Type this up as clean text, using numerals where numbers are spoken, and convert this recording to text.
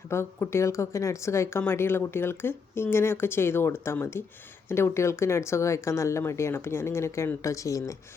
അപ്പോൾ കുട്ടികൾക്കൊക്കെ നട്ട്സ് കഴിക്കാൻ മടിയുള്ള കുട്ടികൾക്ക് ഇങ്ങനെയൊക്കെ ചെയ്ത് കൊടുത്താൽ മതി. എന്റെ കുട്ടികൾക്ക് നട്ട്സൊക്കെ കഴിക്കാൻ നല്ല മടിയാണ്. അപ്പോൾ ഞാനിങ്ങനെയൊക്കെയാണ് കേട്ടോ ചെയ്യുന്നത്.